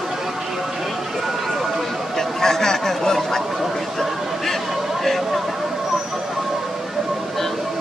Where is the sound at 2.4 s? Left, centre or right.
Centre.